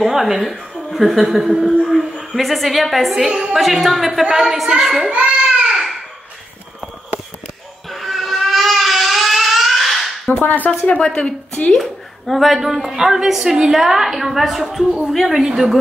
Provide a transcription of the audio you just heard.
Bon, à mamie. Mais ça s'est bien passé. Moi j'ai le temps de me préparer, de mes cheveux. Donc on a sorti la boîte à outils. On va donc enlever ce lit là et on va surtout ouvrir le lit de